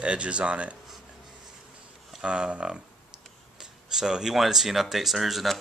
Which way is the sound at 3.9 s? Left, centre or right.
Centre.